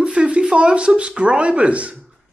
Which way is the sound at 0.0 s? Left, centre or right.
Right.